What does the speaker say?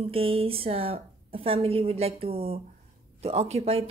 In case a family would like to occupy.